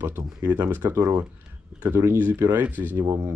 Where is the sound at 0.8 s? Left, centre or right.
Right.